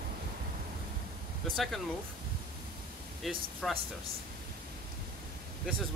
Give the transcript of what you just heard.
The second move is thrusters. This is